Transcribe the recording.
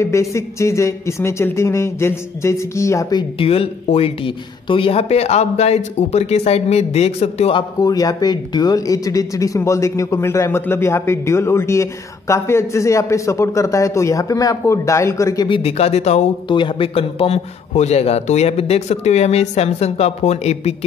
Basic चीज़ है इसमें चलती ही नहीं, जैसे कि यहाँ पे ड्यूअल OLT। तो यहाँ पे आप गाइज ऊपर के साइड में देख सकते हो, आपको यहाँ पे dual HD symbol देखने को मिल रहा है, मतलब यहाँ पे ड्यूअल OLT है, काफ़ी अच्छे से यहाँ पे सपोर्ट करता है। तो यहाँ पे मैं आपको डायल करके भी दिखा देता हूँ, तो यहाँ पे कंफर्म हो जाएगा। तो यहाँ पे देख सकते हो, यहाँ में सैमसंग का फोन APK।